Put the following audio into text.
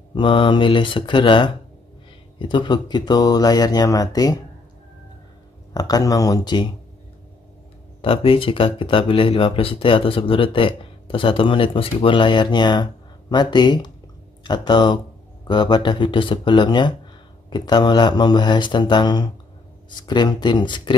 memilih segera, itu begitu layarnya mati akan mengunci. Tapi jika kita pilih 15 detik atau 10 detik atau 1 menit, meskipun layarnya mati, atau kepada video sebelumnya kita membahas tentang screen